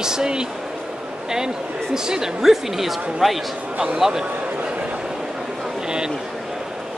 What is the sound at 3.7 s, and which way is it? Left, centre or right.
Speech, centre.